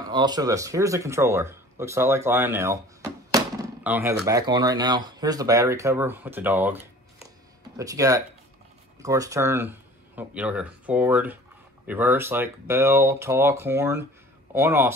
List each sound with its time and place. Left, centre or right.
0.1 s speech: centre